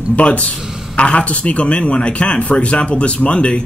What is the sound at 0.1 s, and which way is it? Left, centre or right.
Speech, left.